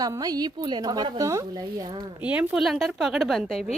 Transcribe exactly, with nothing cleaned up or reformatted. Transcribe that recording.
అమ్మ, ఈ పూలేనా మొత్తం? ఏం పూలు అంటారు? పగడబంతి ఇవి.